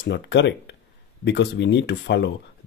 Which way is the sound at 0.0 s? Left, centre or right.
Left.